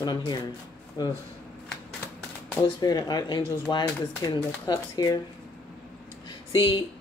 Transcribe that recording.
What I'm hearing. Ugh. Holy Spirit and Archangels, why is this King of Cups here? See,